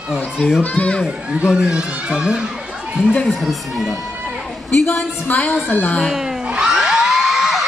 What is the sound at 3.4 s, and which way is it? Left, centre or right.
Speech, centre.